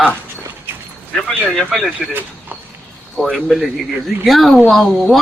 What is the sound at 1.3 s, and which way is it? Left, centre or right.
Speech, centre.